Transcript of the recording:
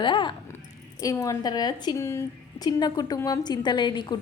ఏమో అంటారు కదా, చిన్న కుటుంబం చింతలేని.